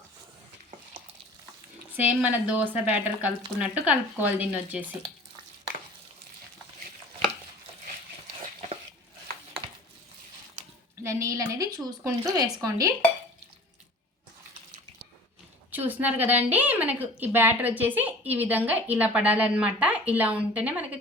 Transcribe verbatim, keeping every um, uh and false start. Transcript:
Same మన dosa batter కలుపుకున్నట్టు కలుపుకోవాలి దీన్ని వచ్చేసి. ఇలా నీళ్ళు అనేది చూసుకుంటూ వేసుకోండి. చూస్తున్నారు కదండి, మనకు ఈ బ్యాటర్ వచ్చేసి ఈ విధంగా ఇలా పడాలన్నమాట. ఇలా ఉంటేనే మనకి.